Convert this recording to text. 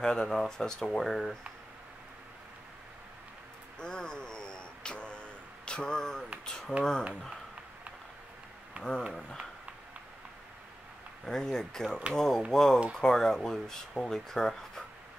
Head enough as to where. Turn, turn, turn, turn. There you go. Oh, whoa, car got loose. Holy crap.